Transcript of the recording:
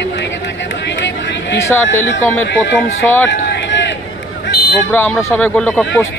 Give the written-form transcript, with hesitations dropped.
তিশা টেলিকমের প্রথম শট, গোবরা আমরা সবাই গোলরক্ষক।